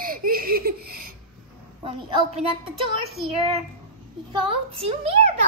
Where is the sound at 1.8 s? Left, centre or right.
Centre.